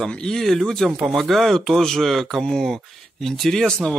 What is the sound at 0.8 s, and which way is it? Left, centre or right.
Speech, centre.